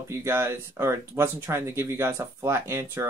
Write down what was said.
You guys, or wasn't trying to give you guys a flat answer.